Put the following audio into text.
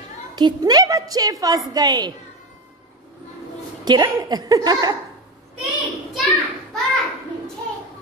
कितने बच्चे फंस गए? किरण। 3, 4, 5, 6।